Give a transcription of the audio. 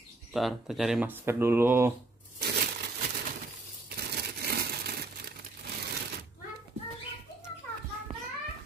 Ntar kita cari masker dulu.